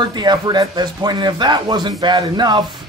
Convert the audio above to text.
The effort at this point, and if that wasn't bad enough,